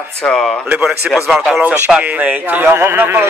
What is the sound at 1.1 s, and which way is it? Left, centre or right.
Speech, centre.